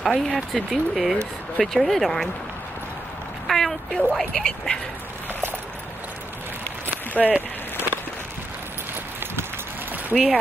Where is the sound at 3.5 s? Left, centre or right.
Centre.